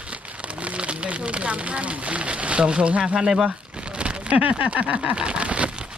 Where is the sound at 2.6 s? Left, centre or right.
Right.